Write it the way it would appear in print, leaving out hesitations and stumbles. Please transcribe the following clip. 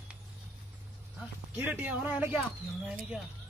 কি রে, টিয়া হনা এনে কিয়া? হনা এনে কিয়া?